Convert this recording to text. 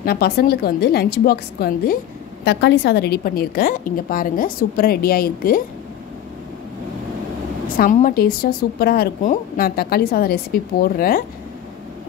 நான் பசங்களுக்கு வந்து லஞ்ச் பாக்ஸ்க்கு வந்து தக்காளி சாதம் ரெடி பண்ணியிருக்கேன். இங்கே பாருங்கள், சூப்பராக ரெடியாக இருக்குது. செம்ம டேஸ்ட்டாக சூப்பராக இருக்கும். நான் தக்காளி சாதம் ரெசிபி போடுறேன்.